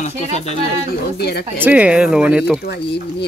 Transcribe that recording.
Las cosas de Dios. Sí, es lo bonito.